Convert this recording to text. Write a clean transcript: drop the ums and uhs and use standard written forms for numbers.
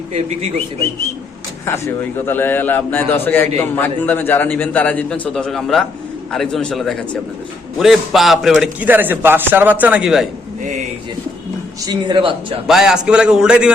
বিক্রি করছি ভাই। আসে ওই কথা আপনার দর্শক একদম মাগনা দামে যারা নিবেন তারা জিতবেন। সো দর্শক, আমরা আরেকজন ইনশাল্লাহ দেখাচ্ছি আপনাদের। ওরে বাপ রে ভাই, কি দাঁড়াইছে, বাদশার বাচ্চা নাকি ভাই? এই যে সিংহের বাচ্চা। ভাই, আজকে বেলা উল্টাই দিবেন।